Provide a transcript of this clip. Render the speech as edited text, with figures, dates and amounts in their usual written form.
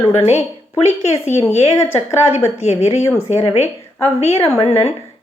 உடனே புலிகேசியின் ஏக சக்கராதிபத்திய வெறியும் சேரவே அவ்வீர மன்னன்.